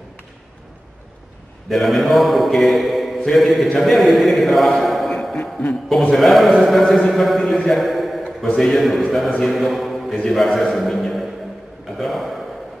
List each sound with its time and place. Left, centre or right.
1.7 s a man's voice: centre
3.8 s chant: centre
5.4 s a sound: left
6.1 s a man's voice: centre
9.5 s mantra: centre
10.1 s a man's voice: centre